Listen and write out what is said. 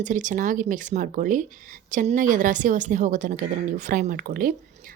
ಒಂದ್ಸರಿ ಚೆನ್ನಾಗಿ ಮಿಕ್ಸ್ ಮಾಡ್ಕೊಳ್ಳಿ. ಚೆನ್ನಾಗಿ ಅದರ ಹಸಿ ವಾಸನೆ ಹೋಗೋ ತನಕ ಇದನ್ನು ನೀವು ಫ್ರೈ ಮಾಡ್ಕೊಳ್ಳಿ.